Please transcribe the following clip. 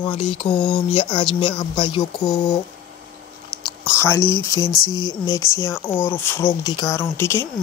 वालेकुम। ये आज मैं आप भाइयों को खाली फैंसी मैक्सियाँ और फ्रॉक दिखा रहा हूँ, ठीक है।